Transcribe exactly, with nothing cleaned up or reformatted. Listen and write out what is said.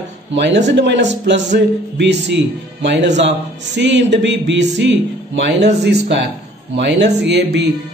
Minus into minus plus B C minus of C into B B C minus C square minus A B.